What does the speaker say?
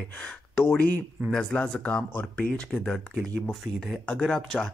तोड़ी नज़ला ज़ुकाम और पेट के दर्द के लिए मुफीद है। अगर आप चाहते